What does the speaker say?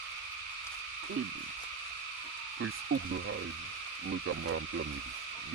ឃើញស្ទុះទៅហើយលើកាមេរ៉ាមែននេះ។